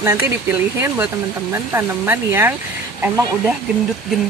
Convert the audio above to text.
Nanti dipilihin buat teman-teman tanaman yang emang udah gendut-gendut.